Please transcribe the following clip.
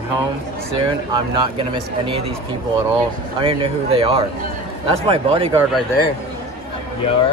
Home soon. I'm not gonna miss any of these people at all. I don't even know who they are. That's my bodyguard right there. You alright?